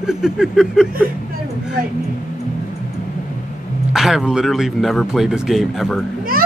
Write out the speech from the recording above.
I have literally never played this game ever.